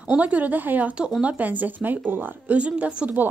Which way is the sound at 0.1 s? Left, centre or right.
Centre.